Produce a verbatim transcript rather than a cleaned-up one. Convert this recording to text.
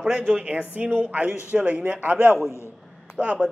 આપણે જો એંસીનું આયુષ્ય લઈને આવ્યા હોઈએ તો આ બધા.